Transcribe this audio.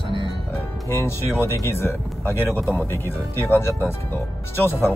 はい、編集もできず、上げることもできずっていう感じだったんですけど、視聴者さん。